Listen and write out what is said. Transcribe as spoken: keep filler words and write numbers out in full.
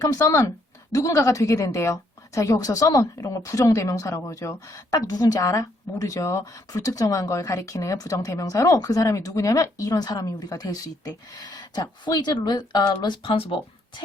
Become someone, 누군가가 되게 된대요. 자, 여기서 someone 이런 걸 부정대명사라고 하죠. 딱 누군지 알아? 모르죠. 불특정한 걸 가리키는 부정대명사로 그 사람이 누구냐면 이런 사람이 우리가 될 수 있대. 자, who is re- uh, responsible?